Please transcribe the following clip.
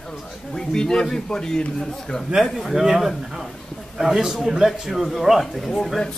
We beat everybody in the scrum. No, yeah. Against All Blacks, you were all right. All Blacks.